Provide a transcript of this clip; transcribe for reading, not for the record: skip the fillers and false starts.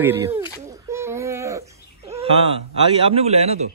हाँ आ गई, आपने बुलाया ना तो।